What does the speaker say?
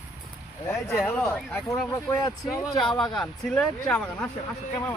এই যে হ্যালো, এখন আমরা কই আছি? চা বাগান, সিলেট চা বাগান। আসো আসো ক্যামেরা।